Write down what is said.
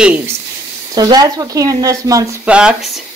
So that's what came in this month's box.